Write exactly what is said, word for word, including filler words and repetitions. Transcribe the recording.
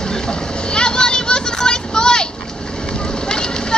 Now Lonnie wasn't always a boy. When he was